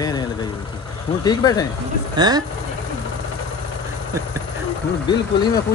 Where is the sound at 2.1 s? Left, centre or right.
Centre.